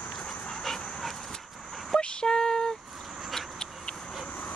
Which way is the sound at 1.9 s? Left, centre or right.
Centre.